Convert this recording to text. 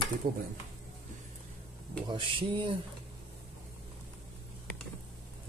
Não tem problema. Borrachinha.